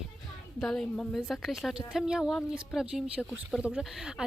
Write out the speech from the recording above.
Dalej mamy zakreślacze. Te miałam, nie sprawdziły mi się jakoś super dobrze, ale